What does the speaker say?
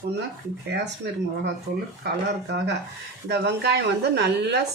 காஷ்மீர் மிளகாத்தூள் கலருக்காக. இந்த வெங்காயம் வந்து நல்லா.